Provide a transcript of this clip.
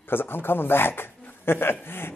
Because I'm coming back.